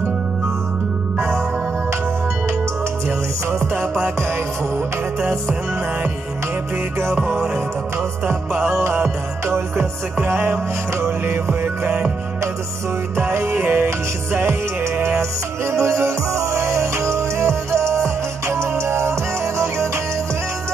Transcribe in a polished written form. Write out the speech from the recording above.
Делай просто по кайфу, это сценарий, не приговор, это просто баллада. Только сыграем роли в экране, это суета, исчезает. И пусть вокруг суета, для меня ты только ты звезда.